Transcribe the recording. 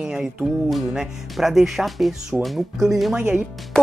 e tudo, né? Pra deixar a pessoa no clima e aí,